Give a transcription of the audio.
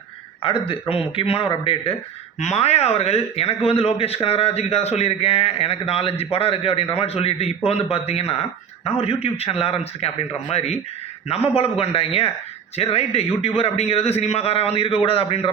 அடுத்து ரொம்ப முக்கியமான ஒரு அப்டேட்டு, மாயா அவர்கள் எனக்கு வந்து லோகேஷ் கனகராஜுக்கு கதை சொல்லியிருக்கேன், எனக்கு 4-5 படம் இருக்குது அப்படின்ற மாதிரி சொல்லிட்டு இப்போ வந்து பார்த்தீங்கன்னா நான் ஒரு யூடியூப் சேனல் ஆரம்பிச்சிருக்கேன் அப்படின்ற மாதிரி நம்ம பொழப்பு கொண்டாங்க. சரி ரைட்டு, யூடியூபர் அப்படிங்கிறது சினிமாக்காரன் வந்து இருக்கக்கூடாது அப்படின்ற.